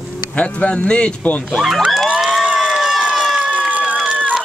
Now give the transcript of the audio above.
74 pontot.